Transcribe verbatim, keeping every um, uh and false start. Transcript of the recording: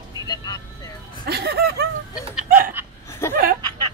Hindi lang accent.